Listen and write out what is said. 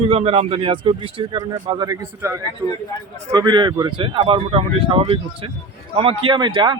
আমের আমদানি আজকে বৃষ্টির কারণে বাজারে কিছুটা একটু স্থবির হয়ে পড়েছে, আবার মোটামুটি স্বাভাবিক হচ্ছে। মামা কি আম এটা?